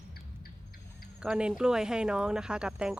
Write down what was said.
ก็เน้นกล้วยให้น้องนะคะ กับแตง